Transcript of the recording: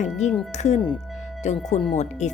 ยิ่งขึ้น จนคุณหมดอิ